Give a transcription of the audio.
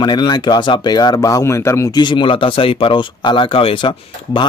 Manera en la que vas a pegar, vas a aumentar muchísimo la tasa de disparos a la cabeza, vas